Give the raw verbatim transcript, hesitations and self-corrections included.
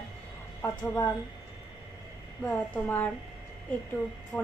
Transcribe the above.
অথবা তোমার একটু ফোন।